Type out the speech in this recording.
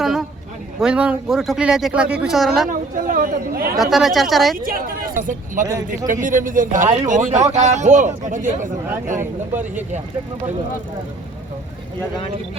मित्रांनो, गोविंद भाऊ गोरू ठोकलेले आहेत 1,21,000ला. दाताला चार चार आहेत. असं मात्र ते कमी रमी जर झालं तरी हो, म्हणजे कसं नंबर हे घ्या.